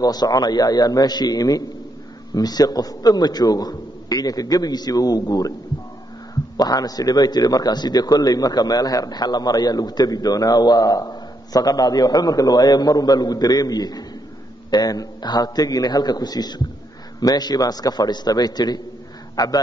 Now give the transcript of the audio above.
Soconaya ayaan meeshii imi, mise qofba ma joogo, ciidanka gebigiisiiba wuu guuray. Waxaana sidhi bay tihi markaasi dee kolley marka meela heer dhexe la maraya lagu tabi doonaa, waa saqadhaadiya waxba marka la waaye marun baa lagu dareemiye, ha tegine halka kusii sug. Meeshii baan iska fadhiista bay tidhi.